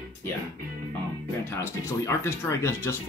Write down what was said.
Yeah, fantastic. So the Arkestra, I guess, just